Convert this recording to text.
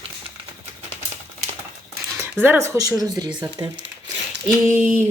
Зараз хочу розрізати. І